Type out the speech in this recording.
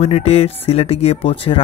মিনিটে সিলেটে গিয়ে পৌঁছে।